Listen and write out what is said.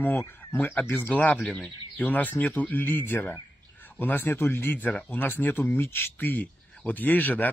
Мы обезглавлены, и у нас нету лидера. У нас нету лидера, у нас нету мечты. Вот есть же, да,